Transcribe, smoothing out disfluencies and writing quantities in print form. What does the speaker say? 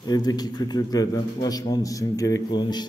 Evdeki kötülüklerden ulaşmanız için gerekli olan işlem.